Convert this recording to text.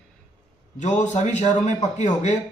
जो सभी शहरों में पक्के हो गए।